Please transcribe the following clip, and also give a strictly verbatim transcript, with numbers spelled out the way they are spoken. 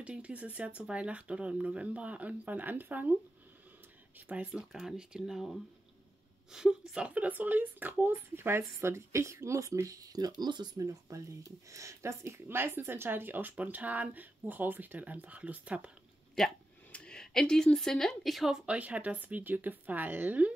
Dieses Jahr zu Weihnachten oder im November irgendwann anfangen. Ich weiß noch gar nicht genau. Ist auch wieder so riesengroß. Ich weiß es noch nicht. Ich muss mich, muss es mir noch überlegen. Dass ich, meistens entscheide ich auch spontan, worauf ich dann einfach Lust habe. Ja. In diesem Sinne, ich hoffe, euch hat das Video gefallen.